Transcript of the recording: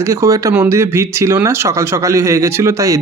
আজকে খুব একটা মন্দিরে ভিড় ছিল না, সকাল সকালই হয়ে গেছিলো, তাই।